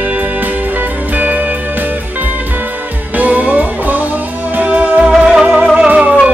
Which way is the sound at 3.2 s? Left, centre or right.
Right.